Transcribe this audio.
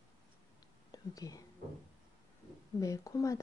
두 개. 매 코마다.